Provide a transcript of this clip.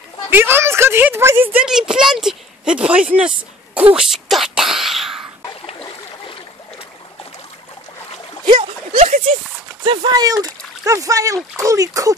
We almost got hit by this deadly plant, the poisonous kushkata. Here, look at this, the wild gully.